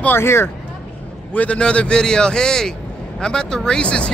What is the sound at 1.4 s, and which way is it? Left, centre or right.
A man's voice, left.